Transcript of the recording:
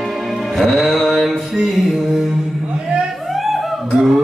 And I'm feeling good.